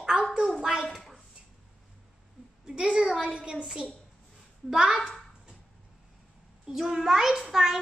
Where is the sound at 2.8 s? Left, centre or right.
Right.